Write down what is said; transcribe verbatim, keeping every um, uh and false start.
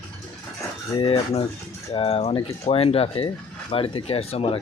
যে আপনার অনেকে কয়েন রাখে, বাড়িতে ক্যাশ জমা রাখে।